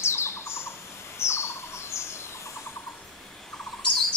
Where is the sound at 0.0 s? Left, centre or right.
Left.